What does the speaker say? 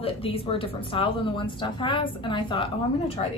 That these were a different style than the one Stuff has, and I thought, oh, I'm gonna try